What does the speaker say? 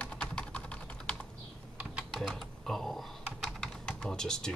Et al. I'll just do